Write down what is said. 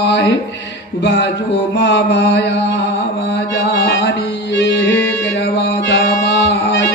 बसो माया जानी।